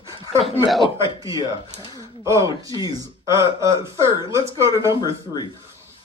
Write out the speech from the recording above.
I have no idea. Oh, geez. Third, let's go to number 3.